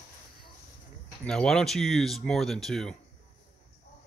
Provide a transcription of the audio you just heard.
Now, why don't you use more than two?